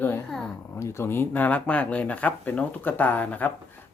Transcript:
ด้วย ค่ะ อ๋ออยู่ตรงนี้น่ารักมากเลยนะครับ เป็นน้องตุ๊กตานะครับ